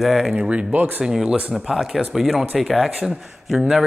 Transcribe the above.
That and you read books and you listen to podcasts, but you don't take action, you're never